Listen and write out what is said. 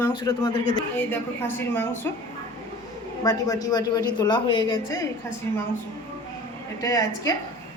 মাংসটা তোমাদেরকে এই দেখো খাসির মাংস বাটি বাটি বাটি বাটি তোলা হয়ে গেছে। এই খাসির মাংস এটাই আজকে।